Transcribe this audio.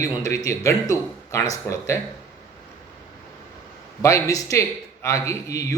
ಒಂದು ರೀತಿಯ ಗಂಟು ಕಾಣಿಸ್ಕೊಳ್ಳುತ್ತೆ. ಬೈ ಮಿಸ್ಟೇಕ್ ಆಗಿ ಈ.